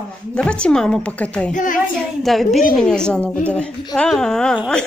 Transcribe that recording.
Давайте маму покатай. Давайте. Да, бери меня за ногу, давай.